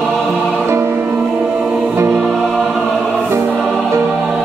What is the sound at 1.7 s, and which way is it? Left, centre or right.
Music, right.